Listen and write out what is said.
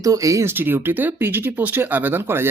তো এই ইনস্টিটিউটটিতে পিজিটি পোস্টে আবেদন করা।